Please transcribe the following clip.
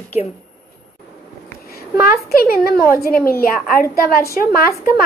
മാസ്കിൽ നിന്ന് മോചനമില്ല. അടുത്ത വർഷം മാസ്ക്.